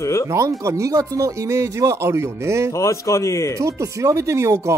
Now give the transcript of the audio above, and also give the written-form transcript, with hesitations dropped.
なんか2月のイメージはあるよね。確かに。ちょっと調べてみようか。